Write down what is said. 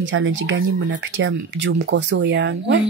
Challenge gani mnapitia juu mko so young?